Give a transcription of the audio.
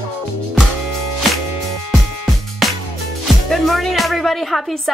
Good morning, everybody. Happy